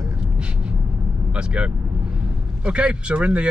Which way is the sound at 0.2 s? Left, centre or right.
Right.